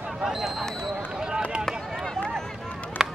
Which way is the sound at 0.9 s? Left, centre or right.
Centre.